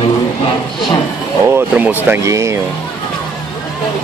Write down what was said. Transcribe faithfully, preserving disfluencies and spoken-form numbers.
Outro Mustanguinho.